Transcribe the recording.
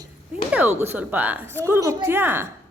ಹಿಂದೆ ಹೋಗು ಸ್ವಲ್ಪ. ಸ್ಕೂಲ್ಗೆ ಹೋಗ್ತೀಯಾ?